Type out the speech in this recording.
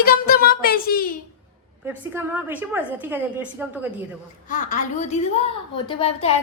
তো মা বেশি। পেপসিকাম আমার বেশি পড়েছে, ঠিক আছে, পেপসিকাম তোকে দিয়ে দেবো। হ্যাঁ, আলুও দিয়ে দেবো, হতে পারে তো।